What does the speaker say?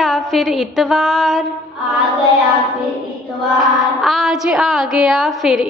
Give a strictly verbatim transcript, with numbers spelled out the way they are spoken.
फिर इतवार, आ गया फिर इतवार। आज आ गया फिर।